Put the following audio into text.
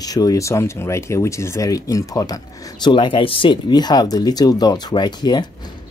Show you something right here which is very important. So like I said, we have the little dots right here.